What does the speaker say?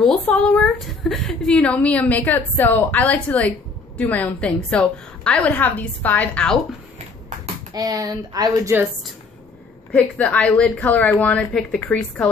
Rule follower, if you know me in makeup, so I like to like do my own thing. So I would have these five out and I would just pick the eyelid color I wanted, pick the crease color.